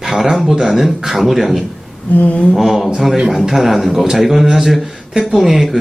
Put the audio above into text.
바람보다는 강우량이 상당히 많다라는 거. 자, 이거는 사실 태풍의 그